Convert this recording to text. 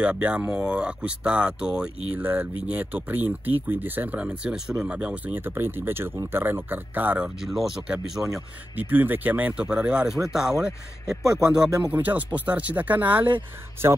Abbiamo acquistato il vigneto Printi, quindi sempre una menzione su lui, ma abbiamo questo vigneto Printi invece con un terreno calcareo, argilloso, che ha bisogno di più invecchiamento per arrivare sulle tavole. E poi quando abbiamo cominciato a spostarci da Canale siamo